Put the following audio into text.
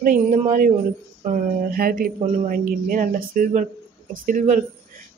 அப்புறம் இந்த மாதிரி ஒரு ஹேர் கிளிப் ஒன்று வாங்கியிருந்தேன். நல்லா சில்வர்.